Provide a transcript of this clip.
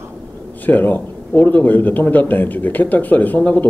せやろ、俺とこ言うて止めたったんやって言うて、けったくされ、そんなこと。